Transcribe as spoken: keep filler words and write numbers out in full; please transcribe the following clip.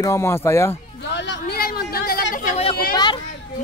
No vamos hasta allá. Yo lo, mira el montón de latas que voy a ocupar.